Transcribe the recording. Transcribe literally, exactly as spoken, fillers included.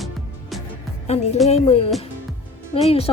อันนี้เลื่อยมือ เลื่อยอยู่